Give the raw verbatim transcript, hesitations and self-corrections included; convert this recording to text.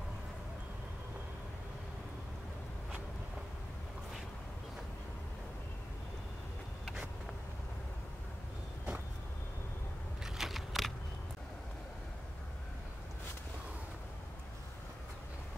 (no speech)